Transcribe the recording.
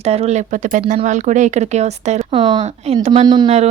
లేకపోతే పెద్దనాన్న వాళ్ళు కూడా ఇక్కడికి వస్తారు. ఎంతమంది ఉన్నారు.